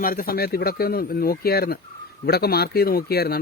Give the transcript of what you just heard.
മറിച്ച സമയത്ത് ഇവിടൊക്കെ ഒന്ന് നോക്കിയായിരുന്നു, ഇവിടൊക്കെ മാർക്ക് ചെയ്ത് നോക്കിയായിരുന്നു.